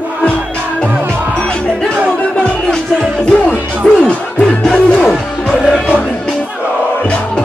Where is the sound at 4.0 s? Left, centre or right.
Centre.